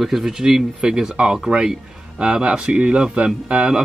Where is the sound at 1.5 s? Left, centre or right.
Right.